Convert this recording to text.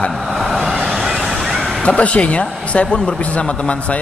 Kata syekhnya, saya pun berpisah sama teman saya.